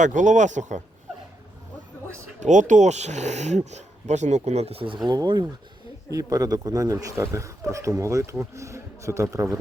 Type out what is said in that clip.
Так, голова суха. Отож. Бажано окунатися з головою і перед окунанням читати просту молитву. Свята праведна.